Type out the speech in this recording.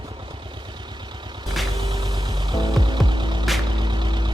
(no speech)